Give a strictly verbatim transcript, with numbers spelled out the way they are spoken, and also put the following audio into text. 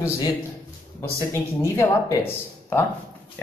Cruzeta, você tem que nivelar a peça, tá?